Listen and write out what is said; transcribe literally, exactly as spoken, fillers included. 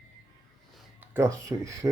Qaz su işıq.